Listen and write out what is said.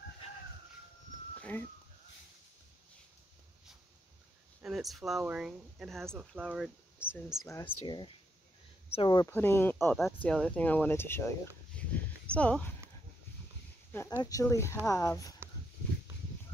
Right? And it's flowering. It hasn't flowered since last year. So we're putting, oh, that's the other thing I wanted to show you. So I actually have